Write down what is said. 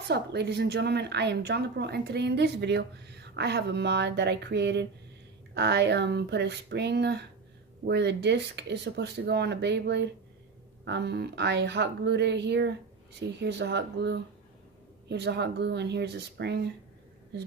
What's up, ladies and gentlemen? I am John the Pro, and today in this video I have a mod that I created. I put a spring where the disc is supposed to go on a Beyblade. I hot glued it here. See, here's the hot glue, here's the hot glue, and here's the spring. This